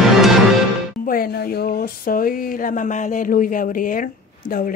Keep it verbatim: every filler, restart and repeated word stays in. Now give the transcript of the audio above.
Bueno, yo soy la mamá de Luis Gabriel. Doble.